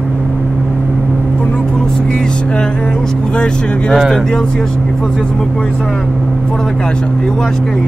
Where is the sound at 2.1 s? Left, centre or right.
Centre.